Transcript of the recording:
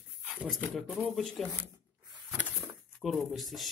Ось така коробочка. В коробочці.